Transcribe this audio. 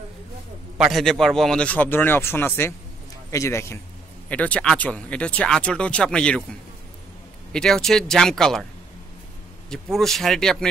পাঠাইতে পারবো, আমাদের সব ধরনের অপশন আছে। এই যে দেখেন, এটা হচ্ছে আঁচল, এটা হচ্ছে আঁচলটা হচ্ছে আপনার এরকম, এটা হচ্ছে জাম কালার, যে পুরো শাড়িটি আপনি।